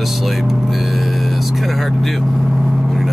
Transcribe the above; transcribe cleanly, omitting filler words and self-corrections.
Sleep is kind of hard to do when you're not.